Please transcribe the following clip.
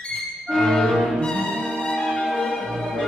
(no speech)